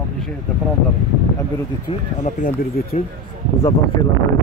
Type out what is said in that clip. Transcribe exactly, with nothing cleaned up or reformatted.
Obligé de prendre un bureau d'études. On a pris un bureau d'études. Nous avons fait l'analyse.